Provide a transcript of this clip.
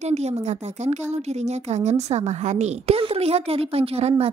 Dan dia mengatakan kalau dirinya kangen sama Hani. Dan terlihat dari pancaran mata